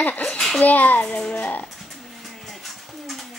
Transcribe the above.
Det här är bra.